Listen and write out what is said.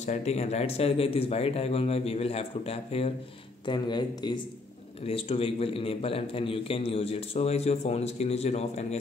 Setting, and right side guys this white icon guys, we will have to tap here. Then guys this Raise to Wake will enable and then you can use it. So guys, your phone screen is off and guys.